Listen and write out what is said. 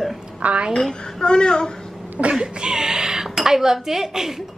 Oh no. I loved it.